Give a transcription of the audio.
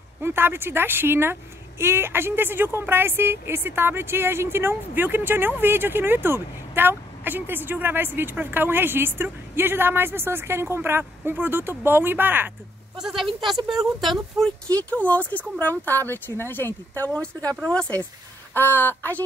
Um tablet da China. E a gente decidiu comprar esse tablet e a gente não viu que não tinha nenhum vídeo aqui no YouTube. Então, a gente decidiu gravar esse vídeo para ficar um registro e ajudar mais pessoas que querem comprar um produto bom e barato. Vocês devem estar se perguntando por que que o Los quis comprar um tablet, né, gente? Então, vamos explicar pra vocês. A gente